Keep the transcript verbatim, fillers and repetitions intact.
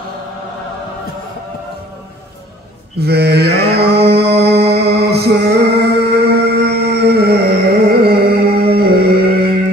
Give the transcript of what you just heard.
ויעשה.